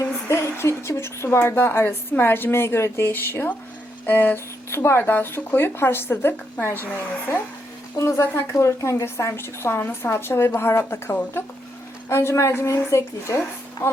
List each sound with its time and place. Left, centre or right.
0.3 s a sound: left
0.5 s a woman's voice: left
3.0 s a woman's voice: left
4.7 s a woman's voice: left
4.9 s a woman's voice: left
7.9 s a woman's voice: left
9.0 s a woman's voice: left